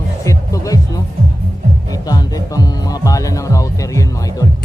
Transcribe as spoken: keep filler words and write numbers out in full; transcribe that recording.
Set to guys, no? eight hundred pang mga bala ng router yun mga idol.